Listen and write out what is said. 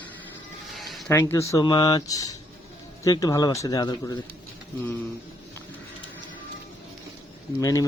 Thank you so much. তুই একটু ভালোবাসা দে, আদর করে দে। মেনি।